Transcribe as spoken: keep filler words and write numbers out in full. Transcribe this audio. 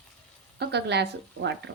ఒక glass water.